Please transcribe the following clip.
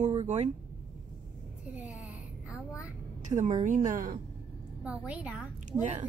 Where we're going? To the agua. To the marina. Marina? Yeah.